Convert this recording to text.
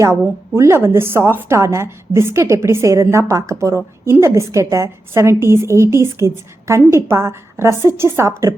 உள்ளே வந்து சாஃப்டான பிஸ்கெட் எப்படி செய்கிறதுன்னு தான் பார்க்க போகிறோம். இந்த பிஸ்கெட்டை 70s 80s kids கண்டிப்பாக ரசித்து சாப்பிட்ருப்பாங்க.